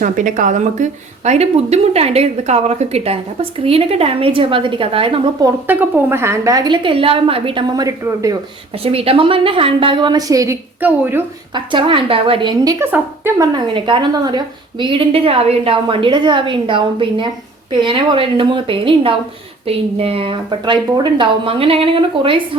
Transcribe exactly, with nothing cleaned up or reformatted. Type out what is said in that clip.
പിന്നെ നമുക്ക് ഭയങ്കര ബുദ്ധിമുട്ടാണ് അതിന്റെ കവറൊക്കെ കിട്ടാനായിട്ട്. അപ്പോൾ സ്ക്രീനൊക്കെ ഡാമേജ് ആവാതിരിക്കുക, അതായത് നമ്മൾ പുറത്തൊക്കെ പോകുമ്പോൾ ഹാൻഡ് ബാഗിലൊക്കെ എല്ലാവരും വീട്ടമ്മമാർ ഇട്ട് വിടുമോ. പക്ഷേ വീട്ടമ്മമാരുടെ ഹാൻഡ് ബാഗ് പറഞ്ഞാൽ ശരിക്കും ഒരു കച്ചറ ഹാൻഡ് ബാഗ് ആയിരിക്കും. എന്റെയൊക്കെ സത്യം പറഞ്ഞാൽ അങ്ങനെ. കാരണം എന്താണെന്ന് അറിയോ, വീടിന്റെ ചാവി ഉണ്ടാവും, വണ്ടിയുടെ ചാവി ഉണ്ടാവും, പിന്നെ പേന കുറേ രണ്ട് മൂന്ന് പേന ഉണ്ടാവും, പിന്നെ ട്രൈപോഡ് ഉണ്ടാവും, അങ്ങനെ അങ്ങനെ അങ്ങനെ കുറേ.